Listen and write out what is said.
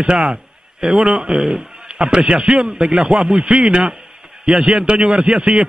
Esa, apreciación de que la jugada es muy fina. Y allí Antonio García sigue.